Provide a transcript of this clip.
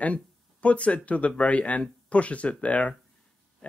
and puts it to the very end, pushes it there.